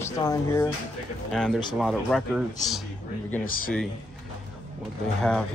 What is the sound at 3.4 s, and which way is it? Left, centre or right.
Speech, left.